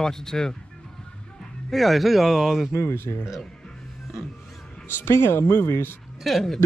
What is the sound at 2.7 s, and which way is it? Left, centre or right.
Speech, left.